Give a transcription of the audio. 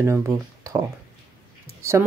Tinubu tour. Some